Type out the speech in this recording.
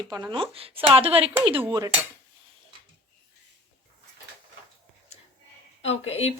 பண்ணணும். ஸோ அது வரைக்கும் இது ஊறட்டும். ஓகே, இப்போ.